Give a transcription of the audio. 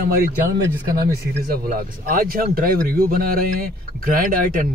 हमारी चैनल में जिसका नाम है सीरीज ऑफ व्लॉग्स। आज हम ड्राइव रिव्यू बना रहे हैं ग्रैंड i10।